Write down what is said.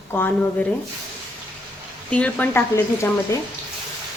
Corn वगैरे, तीळ पण टाकले त्याच्यामध्ये.